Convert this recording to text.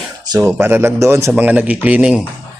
So para lang doon sa mga nagi-cleaning.